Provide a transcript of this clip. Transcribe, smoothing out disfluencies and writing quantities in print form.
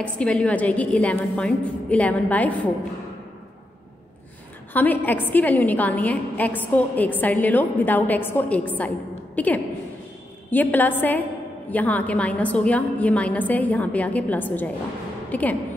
X की value आ जाएगी 11.11/4। हमें x की वैल्यू निकालनी है, x को एक साइड ले लो, विदाउट x को एक साइड, ठीक है। ये प्लस है, यहाँ आके माइनस हो गया, ये माइनस है, यहाँ पे आके प्लस हो जाएगा, ठीक है।